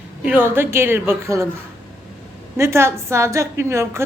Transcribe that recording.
Birol da gelir bakalım. Ne tatlısı alacak bilmiyorum.